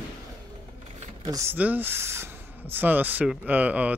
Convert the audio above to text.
Is this? It's not a super. Oh,